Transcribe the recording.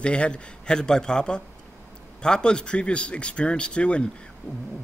They had headed by Papa. Papa's previous experience too, and.